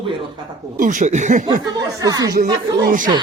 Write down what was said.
Виродка такого. Слушай, послушай, слушай.